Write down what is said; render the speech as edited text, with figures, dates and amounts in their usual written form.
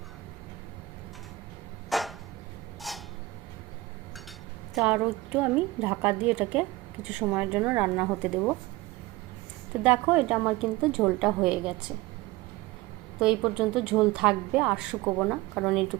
তো আরও একটু আমি ঢাকা দিয়ে এটাকে কিছু সময়ের জন্য রান্না হতে দেব। তো দেখো এটা আমার কিন্তু ঝোলটা হয়ে গেছে। তো এই পর্যন্ত ঝোল থাকবে, আর শুকোবো না, কারণ একটু।